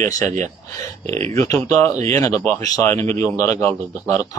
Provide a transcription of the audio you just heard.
Əksəriyyət. YouTube-da yenə də baxış sayını milyonlara qaldırdıqları.